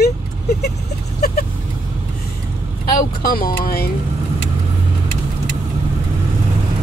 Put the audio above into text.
Oh, come on.